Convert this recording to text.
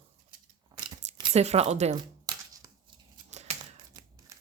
Цифра 1.